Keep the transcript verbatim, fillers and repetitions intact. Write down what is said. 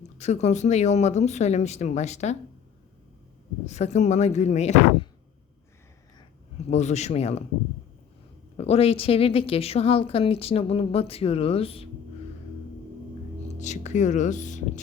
Tığ konusunda iyi olmadığımı söylemiştim başta. Sakın bana gülmeyin. Bozuşmayalım. Orayı çevirdik ya, şu halkanın içine bunu batıyoruz. Çıkıyoruz.